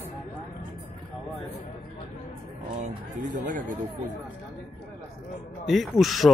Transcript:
А, ты видел, да, как это уходит? И ушел.